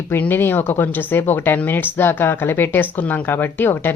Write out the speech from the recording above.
ఈ పిండిని ఒక కొంచెం సేపు ఒక 10 మినిట్స్ దాకా కలిపెట్టేసుకున్నాం కాబట్టి ఒక 10